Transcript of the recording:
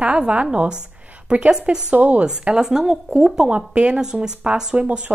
A nós. Porque as pessoas, elas não ocupam apenas um espaço emocional.